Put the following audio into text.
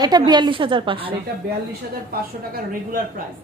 এটা 42,500। আর এটা 42,500 টাকার রেগুলার প্রাইস।